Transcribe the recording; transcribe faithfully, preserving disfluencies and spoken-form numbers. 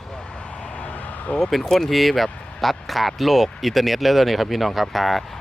โอ้เป็นคนที่แบบตัดขาดโลกอินเทอร์เน็ตเลยตัวนี้ครับพี่น้องครับถ้า